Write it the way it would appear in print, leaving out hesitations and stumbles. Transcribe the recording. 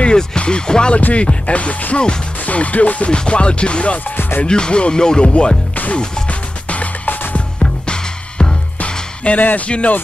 Is equality and the truth. So deal with some equality with us, and you will know the what? Truth. And as you know,